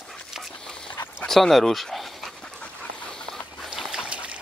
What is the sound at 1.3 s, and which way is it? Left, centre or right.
Speech, centre.